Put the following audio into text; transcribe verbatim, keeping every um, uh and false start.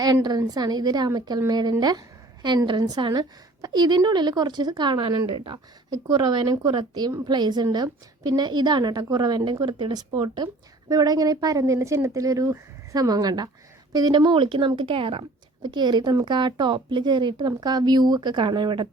Entrance ആണ് ഇത്. രാമക്കൽമേടിന്റെ entrance ആണ്. അപ്പം ഇതിന്റെ ഉള്ളിൽ കുറച്ച് കാണാനുണ്ട് കേട്ടോ. കുറവനും കുറത്തിയും പ്ലേസ് ഉണ്ട്. പിന്നെ ഇതാണ് കേട്ടോ കുറവന്റെ കുറത്തിയുടെ സ്പോട്ട്. അപ്പോൾ ഇവിടെ ഇങ്ങനെ പരന്തിന്റെ ചിഹ്നത്തിലൊരു സംഭവം കണ്ടോ. അപ്പോൾ ഇതിന്റെ മുകളിലേക്ക് നമുക്ക് കയറാം. അപ്പോൾ കയറിയിട്ട് നമുക്ക് ആ ടോപ്പിൽ കയറിയിട്ട് നമുക്ക് ആ വ്യൂ ഒക്കെ കാണാം ഇവിടെ.